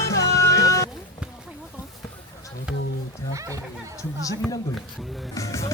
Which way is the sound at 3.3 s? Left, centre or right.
Right.